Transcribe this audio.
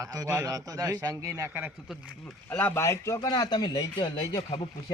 આ તો જોઈ, આ તો જોઈ. સંગે ના કરે તું તો. અલા, બાઈક ચોક ને તમે લઈ જાઓ, લઈ જાઓ, ખબર પૂછ્યા.